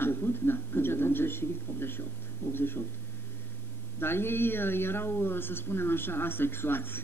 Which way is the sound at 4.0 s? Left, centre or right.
Left.